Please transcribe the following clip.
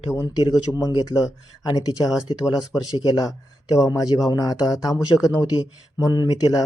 ठेवून दीर्घ चुंबन घेतलं आणि तिच्या अस्तित्वाला स्पर्श केला. तेव्हा माझी भावना आता थांबू शकत नव्हती, म्हणून मी तिला.